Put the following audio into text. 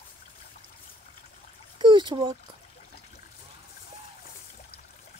Goose walk.